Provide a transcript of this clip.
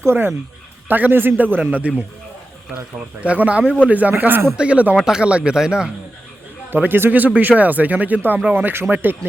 করেন, টাকা নিয়ে চিন্তা করেন না, দিমু। তো এখন আমি বলি যে আমি কাজ করতে গেলে তো আমার টাকা লাগবে, তাই না? তবে কিছু কিছু বিষয় আছে এখানে কিন্তু আমরা অনেক সময় টেকনিক।